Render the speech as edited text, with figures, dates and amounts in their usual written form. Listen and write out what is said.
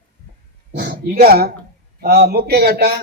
ಈಗ ಮುಖ್ಯ ಘಟ್ಟ.